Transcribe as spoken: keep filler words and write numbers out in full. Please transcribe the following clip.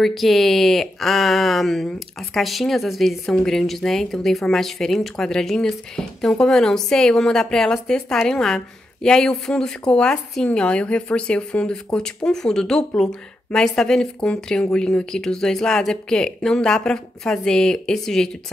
Porque a, as caixinhas às vezes são grandes, né? Então tem formato diferente, quadradinhas. Então, como eu não sei, eu vou mandar pra elas testarem lá. E aí o fundo ficou assim, ó. Eu reforcei o fundo, ficou tipo um fundo duplo, mas tá vendo que ficou um triangulinho aqui dos dois lados? É porque não dá pra fazer esse jeito de